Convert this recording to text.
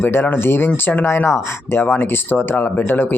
బిడ్డలను దీవించండి నాయన. దేవానికి స్తోత్రాల. బిడ్డలకు.